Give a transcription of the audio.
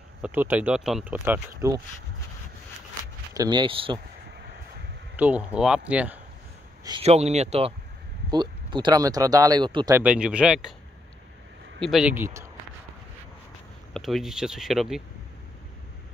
O tutaj dotąd, o tak, tu, w tym miejscu. Tu łapnie, ściągnie to półtora metra dalej, o tutaj będzie brzeg i będzie git. A tu widzicie, co się robi?